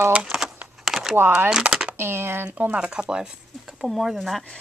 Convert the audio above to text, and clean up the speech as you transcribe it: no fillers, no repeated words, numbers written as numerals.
quads, and, well, not a couple, I have a couple more than that.